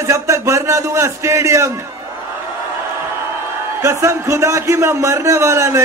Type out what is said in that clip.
जब तक भर ना दूंगा स्टेडियम, कसम खुदा की मैं मरने वाला नहीं।